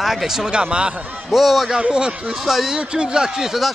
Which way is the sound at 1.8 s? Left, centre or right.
Centre.